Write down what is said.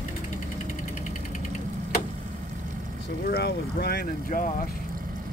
So we're out with Brian and Josh.